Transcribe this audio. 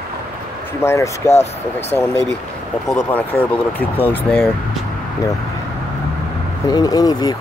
A few minor scuffs. Looks like someone maybe pulled up on a curb a little too close there. You know, any vehicle.